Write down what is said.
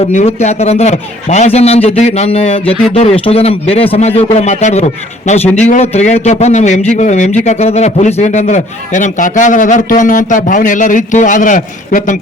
ನಿವೃತ್ತಿ ಆತಾರ ಅಂದ್ರೆ ಭಾಳ ಜನ ನನ್ನ ಜೊತೆ ಇದ್ದವ್ರು ಎಷ್ಟೋ ಜನ ಬೇರೆ ಸಮಾಜದವ್ರು ಕೂಡ ಮಾತಾಡಿದ್ರು. ನಾವು ಸಿಂಧಿಗಳು ತಿರುಗಾಡ್ತೀವಪ್ಪ, ನಮ್ಮ MG ಕಾಕ ಅದಾರ ಪೊಲೀಸ್ ಏನ್ರ ಅಂದ್ರೆ ನಮ್ಮ ಕಾಕ ಅದಾರ ಅದಾರ್ತು ಅನ್ನುವಂಥ ಭಾವನೆ ಎಲ್ಲರೂ ಇತ್ತು. ಆದ್ರೆ ಇವತ್ತು ನಮ್ಮ.